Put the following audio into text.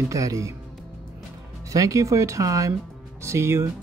Thank you for your time. See you.